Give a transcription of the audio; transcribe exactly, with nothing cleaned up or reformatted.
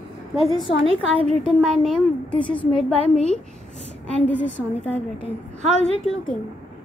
Guys, this is Sonic. I have written my name. This is made by me, and this is Sonic I have written. How is it looking?